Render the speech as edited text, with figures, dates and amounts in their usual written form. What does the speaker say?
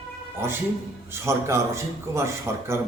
Asim Sarkar, Asim Kumar Sarkar.